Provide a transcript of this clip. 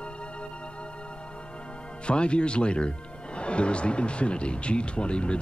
5 years later, there is the Infiniti G20 mid.